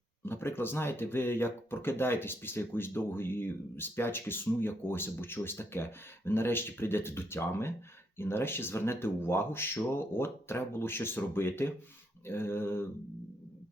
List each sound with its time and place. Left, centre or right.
0.3 s speech: left